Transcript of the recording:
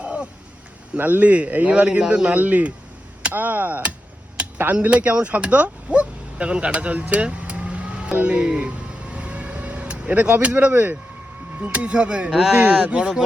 নাল্লি, এইবার কিন্তু নাল্লি। টান দিলে কেমন শব্দ। এখন কাটা চলছে। নাল্লি। এটা ক পিস বেরোবে? দু পিস হবে। দু পিস। বড়।